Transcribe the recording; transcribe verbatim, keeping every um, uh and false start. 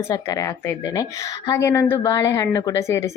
ಸಕ್ಕರೆ ಹಾಕ್ತಾ ಇದ್ದೇನೆ. ಹಾಗೇನೊಂದು ಬಾಳೆಹಣ್ಣು ಕೂಡ ಸೇರಿಸಿ.